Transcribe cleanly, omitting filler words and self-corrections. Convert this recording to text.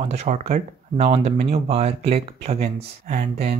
On the shortcut. Now on the menu bar, click plugins and then